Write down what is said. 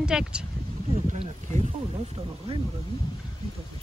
Entdeckt. Kommt hier so ein kleiner Käfer und läuft da noch rein, oder wie? Sieht das nicht.